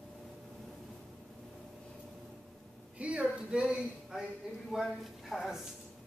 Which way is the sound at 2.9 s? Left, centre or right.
Right.